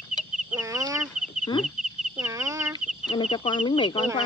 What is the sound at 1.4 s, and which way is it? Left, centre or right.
Speech, centre.